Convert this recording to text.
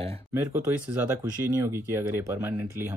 मेरे को तो इससे ज़्यादा खुशी नहीं होगी कि अगर ये परमानेंटली।